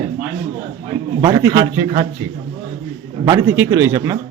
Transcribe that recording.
বাড়িতে খাচ্ছি খাচ্ছি। বাড়িতে কে কে রয়েছে আপনার?